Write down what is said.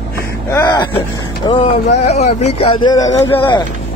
Oh, mas é uma brincadeira, né, galera?